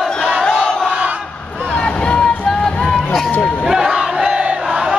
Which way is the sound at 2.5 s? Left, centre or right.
Centre.